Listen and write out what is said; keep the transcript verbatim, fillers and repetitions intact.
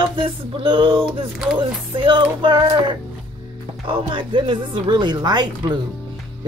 This blue, this blue and silver. Oh my goodness, this is a really light blue.